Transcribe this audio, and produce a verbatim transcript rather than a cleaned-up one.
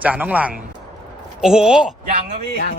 จากน้องหลัง โอ้โห ยังครับพี่ ยัง